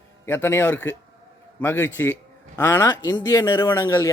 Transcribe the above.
எத்தனையோ இருக்குது, மகிழ்ச்சி. ஆனால் இந்திய நிறுவனங்கள்.